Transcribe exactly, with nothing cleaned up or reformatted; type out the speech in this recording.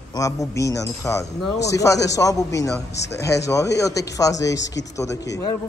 Uma bobina, no caso. Não, se fazer só uma bobina, resolve, eu tenho que fazer esse kit todo aqui? Não, eu vou.